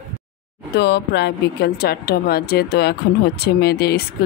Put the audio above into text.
তো প্রায় বিকেল 4টা বাজে। তো এখন হচ্ছে মেয়েদের স্কুল।